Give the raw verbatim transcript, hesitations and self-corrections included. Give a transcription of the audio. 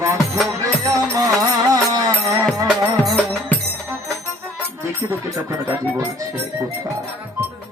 বান্ধবে আমার। দেখে দেখে তখন গাজী বলছে, কোথায়?